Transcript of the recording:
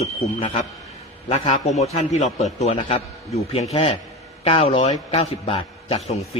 สุดคุ้มนะครับ ราคาโปรโมชั่นที่เราเปิดตัวนะครับ อยู่เพียงแค่ 990 บาท จัดส่งฟรี